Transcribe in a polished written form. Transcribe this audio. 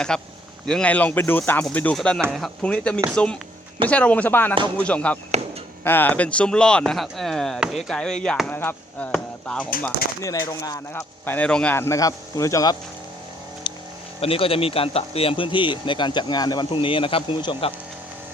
นะครับเดี๋ยวไงลองไปดูตามผมไปดูด้านในนะครับพรุ่งนี้จะมีซุ้มไม่ใช่ระวงชาวบ้านนะครับคุณผู้ชมครับ เป็นซุ้มลอดนะครับเก๋ไก๋ไปอีกอย่างนะครับ ตามผมมาครับนี่ในโรงงานนะครับภายในโรงงานนะครับคุณผู้ชมครับ วันนี้ก็จะมีการตระเตรียมพื้นที่ในการจัดงานในวันพรุ่งนี้นะครับคุณผู้ชมครับ